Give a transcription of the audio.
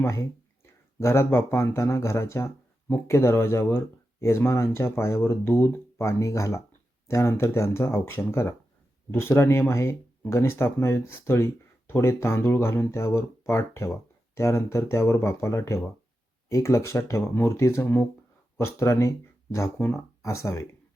आहे, घरात बाप्पा आणताना घराच्या मुख्य दरवाजावर यजमानांच्या पायावर दूध पाणी घाला, त्यानंतर त्यांचं औक्षण करा. दुसरा नियम आहे, गणेश स्थापना स्थळी थोडे तांदूळ घालून त्यावर पाट ठेवा, त्यानंतर त्यावर बाप्पाला ठेवा. एक लक्षात ठेवा, मूर्तीचं मुख वस्त्राने झाकून असावे.